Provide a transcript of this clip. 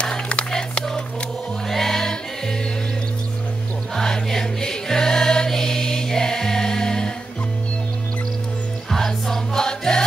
Fönstret så våren ut, marken blir grön igen. Allt som var dött.